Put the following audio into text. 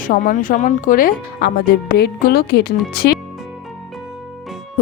সমান সমান করে আমাদের ব্রেডগুলো কেটে নিচ্ছি।